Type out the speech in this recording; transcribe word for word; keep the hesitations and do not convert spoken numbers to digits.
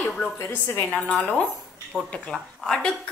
எவ்வளோ பெருசு வேணும்னாலும் போட்டுக்கலாம். அடுக்கு.